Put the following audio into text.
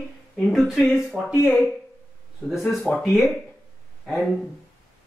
Into 3 is 48. So this is 48, and